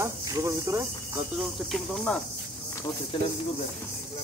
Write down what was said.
রোগের ভিতরে রাতে যখন চেক করবো তখন না, ওকে তাহলে কি করবে?